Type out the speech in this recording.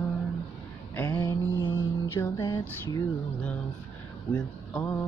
Any angel that you love with all.